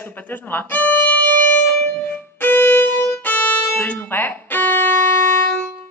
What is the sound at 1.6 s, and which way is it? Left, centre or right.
Music, left.